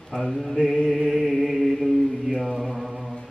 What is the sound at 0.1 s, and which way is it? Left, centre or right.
Mantra, right.